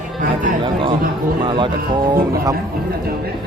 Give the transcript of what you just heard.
มาถึงแล้วก็มาลอยกระทงนะครับ